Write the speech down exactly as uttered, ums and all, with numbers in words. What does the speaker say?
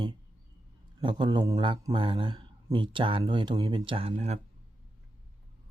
แล้วก็ลงรักมานะ มีจานด้วยตรงนี้เป็นจานนะครับ